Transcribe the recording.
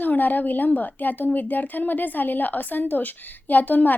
होणारा विलंब, त्यातून विद्यार्थ्यांमध्ये झालेला असंतोष यातून.